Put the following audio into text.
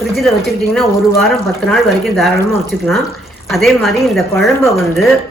ஃப்ரிட்ஜில் வச்சுக்கிட்டிங்கன்னா ஒரு வாரம் 10 நாள் வரைக்கும் தாராளமாக வச்சுக்கலாம். அதே மாதிரி இந்த குழம்பை வந்து